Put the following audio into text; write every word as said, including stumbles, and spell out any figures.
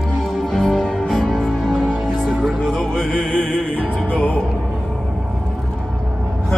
Is there another way to go?